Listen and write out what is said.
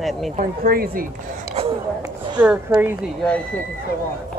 At me. I'm crazy. Stir crazy. Yeah, it's taking so long.